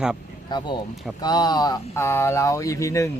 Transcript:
ครับ ครับผม ครับ ก็เรา EP 1